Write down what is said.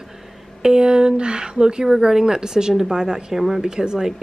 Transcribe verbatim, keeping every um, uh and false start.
And low-key regretting that decision to buy that camera because like